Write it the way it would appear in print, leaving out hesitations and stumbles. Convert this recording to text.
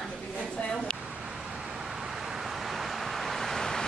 Exhale.